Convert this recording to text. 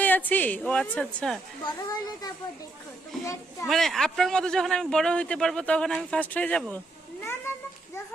আছি। ও আচ্ছা আচ্ছা। বড় হলে তারপর দেখো তুমি একটা। মানে আপনার মতো যখন আমি বড় হইতে পারবো তখন আমি ফার্স্ট হয়ে যাব? না না না।